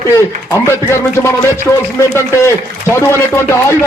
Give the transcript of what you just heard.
అంబేద్కర్ నుంచి మనం నేర్చుకోవాల్సింది ఏంటంటే చదువు అనేటువంటి ఆయుధం.